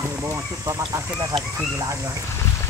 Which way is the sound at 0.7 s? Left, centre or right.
Right.